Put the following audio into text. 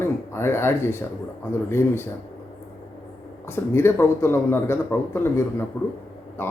Add చేశారు కూడా అందులో లేని విషయాన్ని. అసలు మీరే ప్రభుత్వంలో ఉన్నారు కదా, ప్రభుత్వంలో మీరు ఉన్నప్పుడు.